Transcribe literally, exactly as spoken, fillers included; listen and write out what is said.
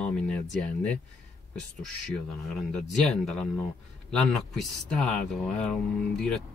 Nomine aziende. Questo uscito da una grande azienda, l'hanno, l'hanno acquistato, era un direttore.